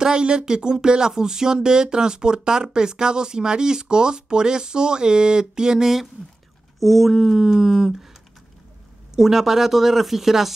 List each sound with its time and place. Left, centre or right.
0.0 s speech: centre
9.1 s speech: centre